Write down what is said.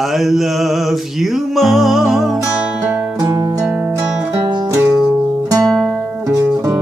I love you more.